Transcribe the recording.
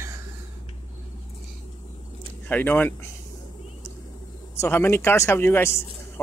How you doing? So how many cars have you guys?